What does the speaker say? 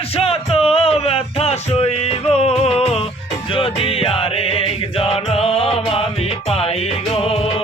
শত ব্যথা সইব, যদি আরেক জনম আমি পাই গো।